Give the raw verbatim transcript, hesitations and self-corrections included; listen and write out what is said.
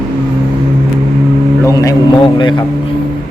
ลงในอุโมงค์เลยครับ